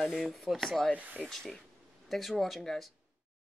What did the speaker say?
New Flipslide HD. Thanks for watching, guys.